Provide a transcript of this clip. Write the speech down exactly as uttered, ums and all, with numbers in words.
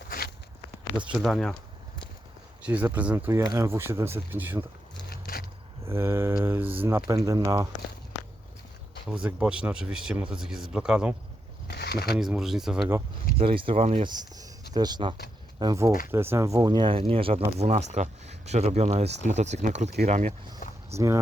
Do sprzedania. Dzisiaj zaprezentuję M W siedemset pięćdziesiąt z napędem na wózek boczny. Oczywiście motocykl jest z blokadą mechanizmu różnicowego. Zarejestrowany jest też na M W. To jest M W, nie, nie żadna dwunastka. Przerobiona jest motocykl na krótkiej ramie. Zmieniona.